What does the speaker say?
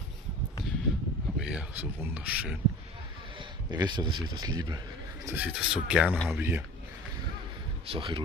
Aber hier, so wunderschön. Ihr wisst ja, dass ich das liebe, dass ich das so gern habe hier. Solche